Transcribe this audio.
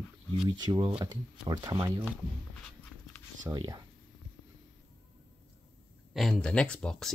Yuichiro, I think, or Tamayo. So yeah. And the next box